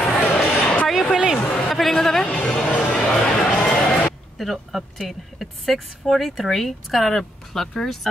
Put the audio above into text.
How are you feeling? Are you feeling good? Little update. It's 6:43. It's got out of Pluckers.